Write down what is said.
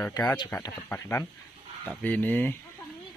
Yoga juga dapat paketan, tapi ini.